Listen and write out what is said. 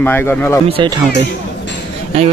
माया गर्नु होला। हामी चाहिँ ठाउँ।